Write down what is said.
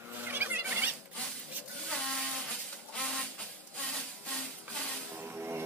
(no speech)